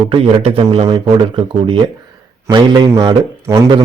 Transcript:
இரட்டை தமிழ் அமைப்போடு இருக்கக்கூடிய மயிலை மாடு 9.